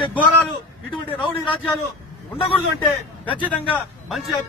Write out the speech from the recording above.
ఘోరాలు, ఇటువంటి రౌడీ రాజ్యాలు ఉండకూడదు అంటే ఖచ్చితంగా మంచి.